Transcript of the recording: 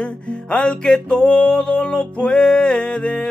al que todo lo puede.